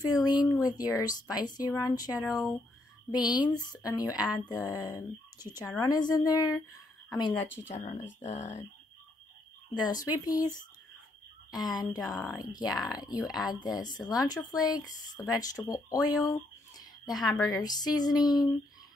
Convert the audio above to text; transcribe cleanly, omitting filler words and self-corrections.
Filling with your spicy ranchero beans, and you add the chicharrones in there. I mean, the chicharrones, the sweet peas. And yeah, you add the cilantro flakes, the vegetable oil, the hamburger seasoning.